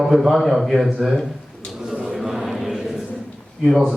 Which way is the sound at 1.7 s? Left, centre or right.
Centre.